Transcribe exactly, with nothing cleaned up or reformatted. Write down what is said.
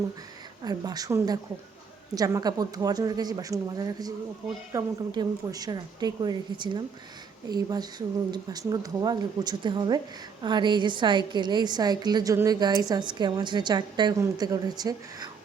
আর বাসন দেখো, জামা কাপড় ধোয়ার জন্য রেখেছি, বাসন মাজা রেখেছি। ওপরটা মোটামুটি আমি পরিষ্কার রাত্রেই করে রেখেছিলাম। এই বাসন বাসনগুলো ধোয়া গুছোতে হবে। আর এই যে সাইকেল, এই সাইকেলের জন্যই গাইস আজকে আমার ছেলে চারটায় ঘুম থেকে উঠেছে।